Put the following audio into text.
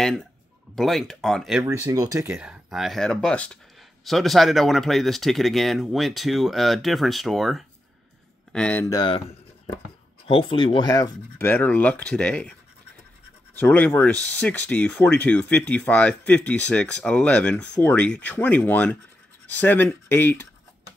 And blanked on every single ticket. I had a bust. So decided I want to play this ticket again. Went to a different store. And hopefully we'll have better luck today. So we're looking for 60, 42, 55, 56, 11, 40, 21, 7, 8,